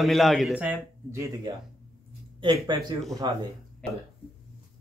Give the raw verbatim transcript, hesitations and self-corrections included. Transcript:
मिला के दे। जीत गया, एक पेप्सी उठा ले।